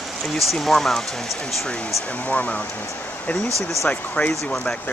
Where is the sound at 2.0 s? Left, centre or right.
Left.